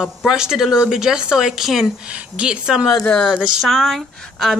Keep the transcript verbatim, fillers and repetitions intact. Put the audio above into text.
Brushed it a little bit just so it can get some of the, the shine. Um,